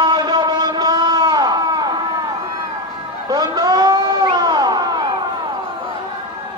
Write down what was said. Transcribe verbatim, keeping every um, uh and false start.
বন্ধ বন্ধ।